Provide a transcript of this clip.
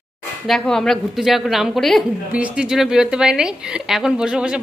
দেখো আমরা ঘুরতে যাওয়ার নাম করে বৃষ্টির জন্য বেরোতে পারিনি, এখন বসে বসে।